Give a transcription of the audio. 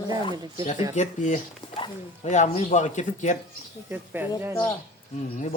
87 ปี พยายามมีบัวกับ 77 78 ยาย มี